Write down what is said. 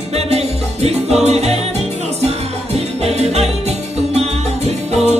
Bebe, Mendoza, Ay, Tuma.